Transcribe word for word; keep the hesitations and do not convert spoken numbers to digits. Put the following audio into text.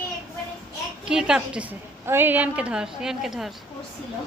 কি কাঁপতেছে? ওই রিয়ানকে ধর, রিয়ানকে ধর। করছিল।